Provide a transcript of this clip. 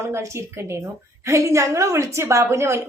കളിച്ചിരിക്കണ്ടായിരുന്നു. അതിൽ ഞങ്ങളും വിളിച്ച് ബാബുവിനെ.